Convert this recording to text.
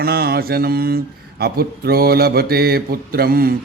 ప్రణాశనం. అపుత్రో లభతే పుత్రం.